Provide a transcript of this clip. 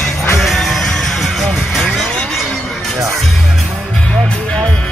Yeah.